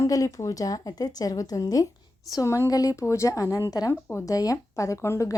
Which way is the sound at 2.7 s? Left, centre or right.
Left.